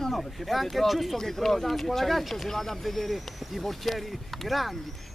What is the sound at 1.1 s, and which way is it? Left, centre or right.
Speech, centre.